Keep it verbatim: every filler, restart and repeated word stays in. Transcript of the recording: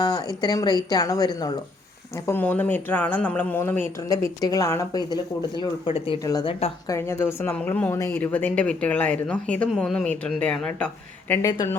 ഇത്രയും റേറ്റാണ് വരുന്നുള്ളൂ. അപ്പോൾ മൂന്ന് മീറ്ററാണ്. നമ്മൾ മൂന്ന് മീറ്ററിന്റെ ബിറ്റുകളാണ് ഇപ്പോൾ ഇതിൽ കൂടുതൽ ഉൾപ്പെടുത്തിയിട്ടുള്ളത് കേട്ടോ. കഴിഞ്ഞ ദിവസം നമ്മൾ മൂന്ന് ഇരുപതിന്റെ ബിറ്റുകളായിരുന്നു. ഇത് മൂന്ന് മീറ്ററിന്റെയാണ് കേട്ടോ. രണ്ട് തൊണ്ണൂറ്.